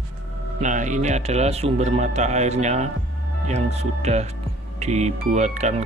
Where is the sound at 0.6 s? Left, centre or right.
Right.